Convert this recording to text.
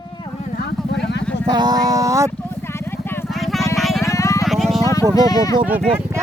ปาด ปาด โพดโพดโพดโพดโพดโพด